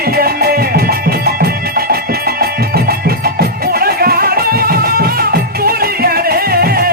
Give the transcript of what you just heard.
உலகாளும் சூரியனே.